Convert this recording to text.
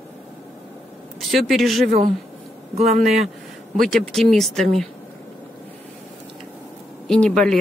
Все переживем. Главное, быть оптимистами и не болеть.